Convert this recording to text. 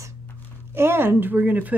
And we're going to put